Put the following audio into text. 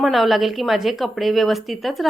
म्हणावं लागेल की माझे कपडे व्यवस्थितच.